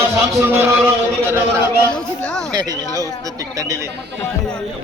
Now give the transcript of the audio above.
ಶ್ಯಾಮ್ ಸುಂದರ್ ಅವರು ವೇದಿಕೆ ಹತ್ರ ಬರ್ಬೇಕು. ಎಲ್ಲ ಉಸ್ತು ತಿಕ್ತಂಡಿಲಿ.